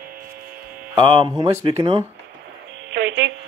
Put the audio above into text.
Who am I speaking to? Tracy.